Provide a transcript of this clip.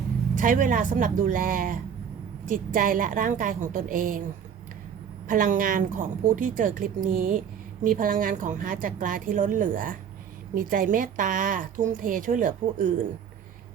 ใช้เวลาสำหรับดูแล จิตใจและร่างกายของตนเอง พลังงานของผู้ที่เจอคลิปนี้ มีพลังงานของ heart จักราที่ล้นเหลือ มีใจเมตตา ทุ่มเทช่วยเหลือผู้อื่น